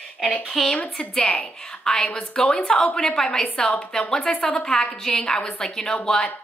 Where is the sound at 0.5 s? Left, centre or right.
Centre.